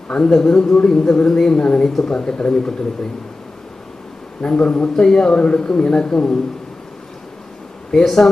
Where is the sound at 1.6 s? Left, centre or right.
Left.